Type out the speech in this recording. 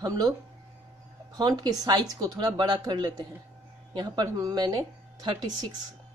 हम लोग फॉन्ट के साइज को थोड़ा बड़ा कर लेते हैं। यहाँ पर मैंने 36।